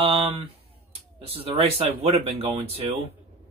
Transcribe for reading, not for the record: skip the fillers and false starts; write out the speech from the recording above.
This is the race I would have been going to.